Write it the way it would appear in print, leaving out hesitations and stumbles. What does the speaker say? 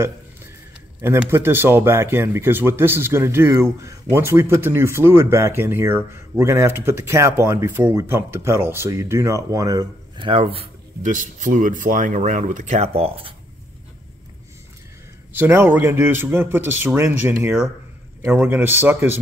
And then put this all back in, because what this is going to do, once we put the new fluid back in here, we're going to have to put the cap on before we pump the pedal. So you do not want to have this fluid flying around with the cap off. So now what we're going to do is we're going to put the syringe in here, and we're going to suck as